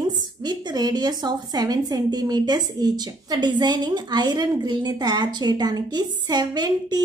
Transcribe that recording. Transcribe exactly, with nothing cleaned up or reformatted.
With radius of seven centimeters each. Designing iron grill ని తయారు చేయడానికి seventy.